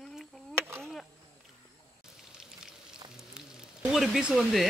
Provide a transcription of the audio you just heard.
ஒவ்வொரு பீஸ் வந்து.